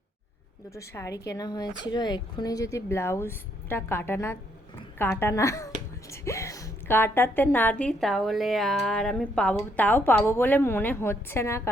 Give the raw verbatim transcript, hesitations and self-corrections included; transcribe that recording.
দুটো শাড়ি কেনা হয়েছিল। এক্ষুনি যদি ব্লাউজটা কাটানা কাটানা কাটাতে না দিই তাহলে আর আমি পাবো, তাও পাবো বলে মনে হচ্ছে না।